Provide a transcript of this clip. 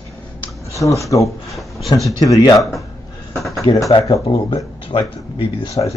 Oscilloscope sensitivity up, get it back up a little bit, like maybe the size.